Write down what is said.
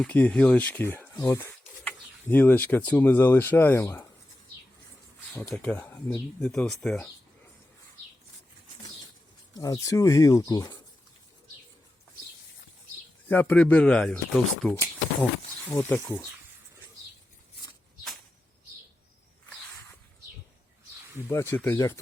Такі гілочки. От гілочка цю ми залишаємо. Отака, не товста. А цю гілку я прибираю товсту. О, отаку. І бачите, як